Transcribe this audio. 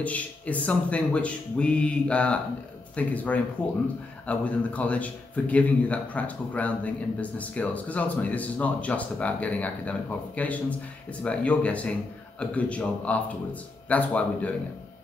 Which is something which we think is very important within the college for giving you that practical grounding in business skills. Because ultimately this is not just about getting academic qualifications, it's about your getting a good job afterwards. That's why we're doing it.